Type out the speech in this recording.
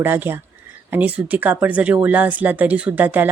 घ्या आणि सुती कापड जरी ओला असला तरीसुद्धा त्याला.